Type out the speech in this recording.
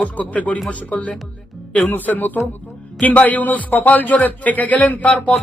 করতে গড়িমসি করলেন ইউনূসের মতো, কিংবা ইউনূস কপাল জোরে থেকে গেলেন তার পদ।